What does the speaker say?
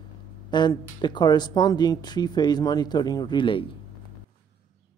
and the corresponding three-phase monitoring relay.